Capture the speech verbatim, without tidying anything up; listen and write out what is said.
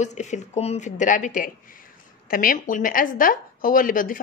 جزء في الكم في الدراع بتاعي. تمام. والمقاس ده هو اللي بضيف.